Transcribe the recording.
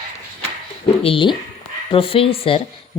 ಇಲ್ಲಿ ಪ್ರೊಫೆಸರ್.